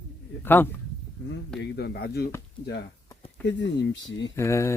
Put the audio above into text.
강. 여기도 나주 이제 해진 임씨. 예.